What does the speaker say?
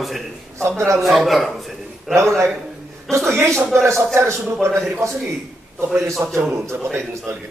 छैन नि। शब्द राम्रो शब्द राम्रो छैन नि। राम्रो लाग्यो। जस्तो यही शब्दलाई सच्याएर सुन्नु पर्दाखेरि कसरी तपाईँले सच्याउनुहुन्छ बताइदिनुहोस् त अलिकति।